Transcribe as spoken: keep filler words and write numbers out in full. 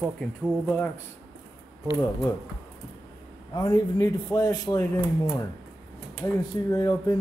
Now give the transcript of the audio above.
Fucking toolbox. Hold up, look. I don't even need the flashlight anymore. I can see right up in.